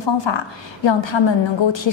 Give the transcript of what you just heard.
方法，让他们能够提。